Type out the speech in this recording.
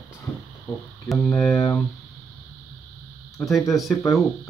Och jag tänkte sippa ihop.